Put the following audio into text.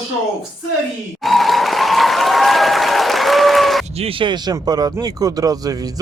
Show w serii. W dzisiejszym poradniku, drodzy widzowie,